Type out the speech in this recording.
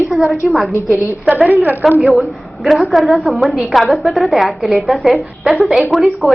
20,000ची मागणी केली. सदरील रक्कम घेऊन गृहकर्जासंबंधी कागदपत्र तयार केले. तसेच 19.